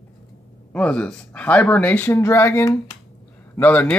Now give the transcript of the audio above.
What is this? Hibernation Dragon. Another